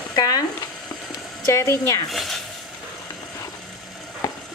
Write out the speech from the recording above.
Kan cerinya.